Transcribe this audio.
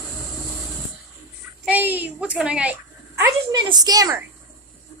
Hey, what's going on, guys? I just met a scammer.